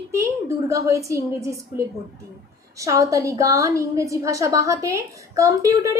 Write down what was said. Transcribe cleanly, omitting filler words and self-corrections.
দুর্গা হয়েছে ইংরেজি স্কুলে ভর্তি। সাঁওতালি গান, ইংরেজি ভাষা বাহাতে, কম্পিউটারে।